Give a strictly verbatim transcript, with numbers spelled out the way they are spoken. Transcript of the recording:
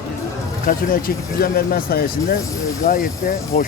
Kasinoya çeki düzen vermen sayesinde e, gayet de hoş.